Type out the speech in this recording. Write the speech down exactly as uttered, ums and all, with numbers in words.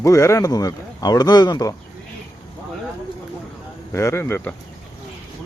വേറെ ഉണ്ടെന്ന് തോന്നുന്നു കേട്ടോ. അവിടുന്ന് വരുന്നുണ്ടോ? വേറെ ഉണ്ട് കേട്ടോ.